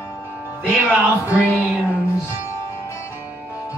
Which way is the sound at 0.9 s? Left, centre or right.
Centre.